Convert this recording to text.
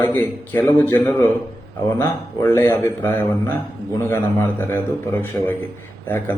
ಕೆಲವು ಜನರು ಅವನ ಒಳ್ಳೆಯ ಅಭಿಪ್ರಾಯವನ್ನು ಗುಣಗಾನ ಮಾಡ್ತಾರೆ, ಅದು ಪರೋಕ್ಷವಾಗಿ. ಯಾಕಂದ್ರೆ.